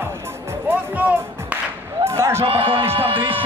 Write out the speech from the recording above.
Takže opakovaný štart.